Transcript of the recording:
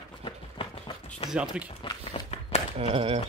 Tu disais un truc.